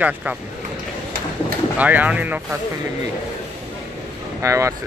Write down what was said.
Guys copy. I don't even know if that's gonna be me. Alright, watch this.